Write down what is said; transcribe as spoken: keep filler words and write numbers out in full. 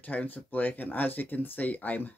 Times of Blake, and as you can see, I'm